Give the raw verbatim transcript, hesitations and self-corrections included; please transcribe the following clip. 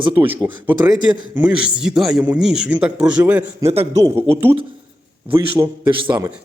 Заточку. По-третє, ми ж з'їдаємо ніж, він так проживе не так довго. Отут вийшло те ж саме.